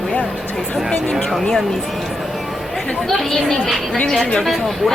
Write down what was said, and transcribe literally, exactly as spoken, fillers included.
저희 선배님 경희 언니세요. 우리는 지금 여기서 뭘